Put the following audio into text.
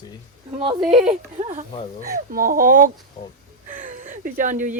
ม.4 ไม่รู้ ม.6 พี่จอนอยู่